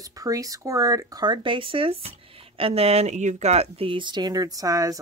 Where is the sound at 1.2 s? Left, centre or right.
Right.